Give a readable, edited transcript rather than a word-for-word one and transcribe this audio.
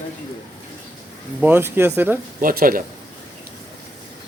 বয়স কি আছে এটা? বয়স 6 দাঁত।